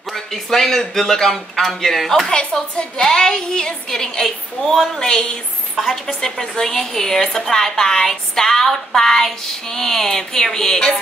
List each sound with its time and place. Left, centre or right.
0.1 s a woman's voice: centre
6.4 s a woman's voice: centre